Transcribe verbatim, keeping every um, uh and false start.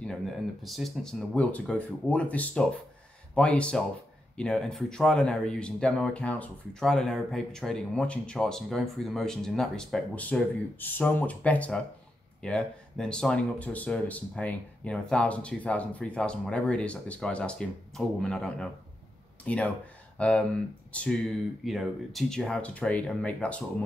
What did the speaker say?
You know, and the, and the persistence and the will to go through all of this stuff by yourself, you know, and through trial and error using demo accounts or through trial and error paper trading and watching charts and going through the motions in that respect will serve you so much better, yeah, than signing up to a service and paying, you know, a thousand, two thousand, three thousand, whatever it is that this guy's asking, or woman, I don't know, you know, um, to, you know, teach you how to trade and make that sort of money.